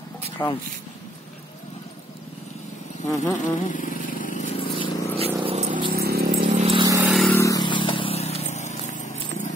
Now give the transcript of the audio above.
Come.